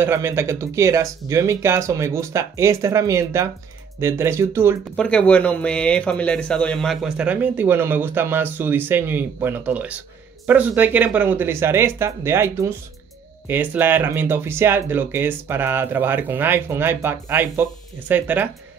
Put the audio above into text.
Herramienta que tú quieras. Yo en mi caso me gusta esta herramienta de 3uTools porque bueno, me he familiarizado ya más con esta herramienta y bueno, me gusta más su diseño y bueno, todo eso. Pero si ustedes quieren pueden utilizar esta de iTunes, que es la herramienta oficial de lo que es para trabajar con iPhone, iPad, iPod, etcétera.